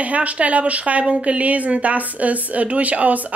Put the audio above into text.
Herstellerbeschreibung gelesen, dass es durchaus